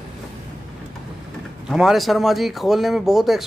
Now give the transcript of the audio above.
हमारे शर्मा जी खोलने में बहुत।